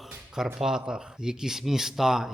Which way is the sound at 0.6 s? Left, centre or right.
Centre.